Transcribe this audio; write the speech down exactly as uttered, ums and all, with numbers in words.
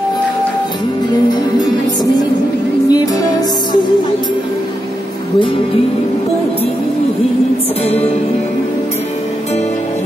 願你情願不說，永遠不言情。